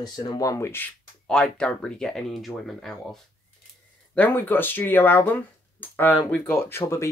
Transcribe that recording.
Listen and one which I don't really get any enjoyment out of. Then we've got a studio album. We've got Chobba B.